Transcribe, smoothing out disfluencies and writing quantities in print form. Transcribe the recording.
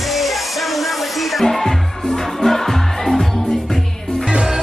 Dame una vueltita.